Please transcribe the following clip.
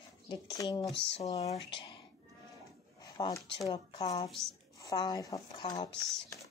The King of Swords, Two of Cups, Five of Cups.